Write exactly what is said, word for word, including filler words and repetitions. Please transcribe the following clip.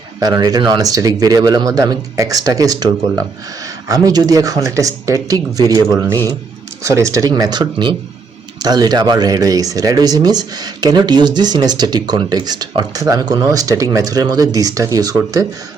কারণ এটা non static ভেরিয়েবলের মধ্যে আমি এক্সটাকে স্টোর করলাম। আমি যদি এখন একটা স্ট্যাটিক ভেরিয়েবল নিই, sorry, static method নিই, তাহলে এটা আবার রেড হয়ে গেছে। রেড হয়েছে means cannot use this in a static context, অর্থাৎ আমি কোনো স্ট্যাটিক মেথডের মধ্যে দিসটাকে ইউজ করতে।